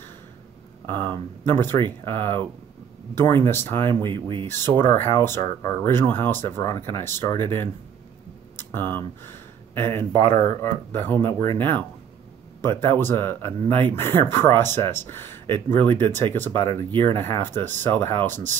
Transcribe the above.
Number three, during this time, we sold our house, our original house that Veronica and I started in, and bought the home that we're in now. But that was a nightmare process. It really did take us about a year and a half to sell the house and